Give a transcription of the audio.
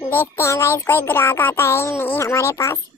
देखते हैं गाइस कोई ग्राहक आता है या नहीं हमारे पास।